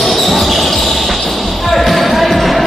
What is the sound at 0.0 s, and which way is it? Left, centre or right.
Basketball bounce, centre.